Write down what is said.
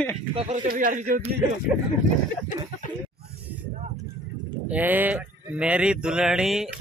ए मेरी दुल्हनी।